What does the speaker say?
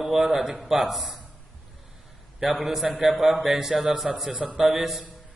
90 अधिक 5. त्यापुढील संख्या पहा, 82,727.